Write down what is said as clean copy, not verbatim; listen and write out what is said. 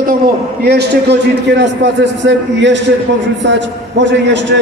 Domu, jeszcze godzinkę na spacer z psem i jeszcze powrzucać, może jeszcze.